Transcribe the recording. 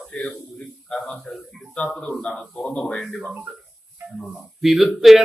പക്ഷേ ഒരു കാരണവശാലും തിരുത്താത്തത് കൊണ്ടാണ് തുറന്നു പറയേണ്ടി വന്നത് എന്നുള്ളതാണ്. തിരുത്തേണ്ട.